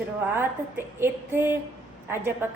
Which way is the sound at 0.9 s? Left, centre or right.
Centre.